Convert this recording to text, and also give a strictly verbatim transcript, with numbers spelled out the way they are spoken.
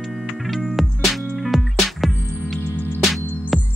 (no speech)